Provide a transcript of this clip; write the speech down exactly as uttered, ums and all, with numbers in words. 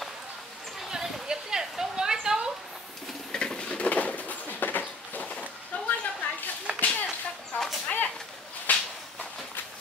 ហើយយកនេះរបៀបទៀតទូអើយទូទូយកផ្លែឈើនេះទៀតទឹកក្រោមទៅអី។